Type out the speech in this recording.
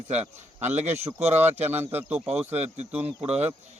आणि लगेच शुक्रवारच्या नंतर तो पाऊस तिथून पुढं.